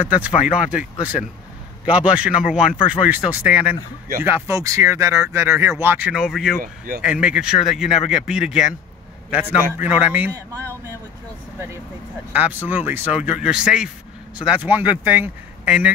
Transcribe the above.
That's fine. You don't have to listen. God bless you, number one. First of all, you're still standing. Yeah. You got folks here that are here watching over you and making sure that you never get beat again. That's number. You know what I mean? My old man would kill somebody if they touched me. Absolutely. So you're safe. So that's one good thing. And